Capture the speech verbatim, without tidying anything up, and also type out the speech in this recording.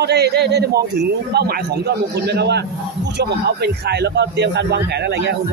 ได้ได้ได้มองถึงเป้าหมายของยอดมงคลไหมครับว่าผู้ชกของเขาเป็นใครแล้วก็เตรียมการวางแผนอะไรเงี้ยคุณ